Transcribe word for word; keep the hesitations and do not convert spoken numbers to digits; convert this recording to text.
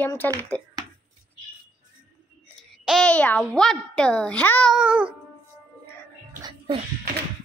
हम चलते। ए यार, what the hell.